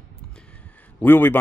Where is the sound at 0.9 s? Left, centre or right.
Left.